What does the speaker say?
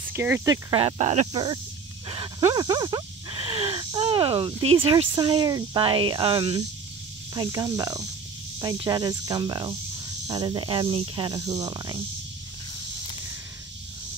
Scared the crap out of her. Oh, these are sired by Gumbo, by Jetta's Gumbo, out of the Abney Catahoula line.